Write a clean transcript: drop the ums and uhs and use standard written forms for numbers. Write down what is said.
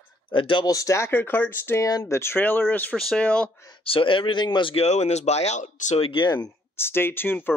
A double stacker cart stand. The trailer is for sale. So everything must go in this buyout. So again, stay tuned for